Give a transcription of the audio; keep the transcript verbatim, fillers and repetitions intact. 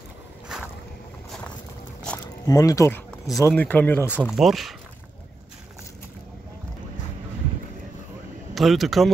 Монитор, задний камерасы бар. Toyota Camry.